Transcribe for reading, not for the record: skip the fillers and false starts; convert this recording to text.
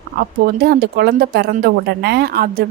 அப்போது வந்து அந்த குழந்த பிறந்த உடனே அது.